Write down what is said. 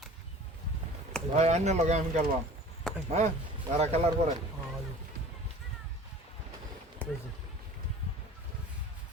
ভাই, অন্য লগে আমি খেলবাম। হ্যাঁ, তারা খেলার পরে। হয়েছে।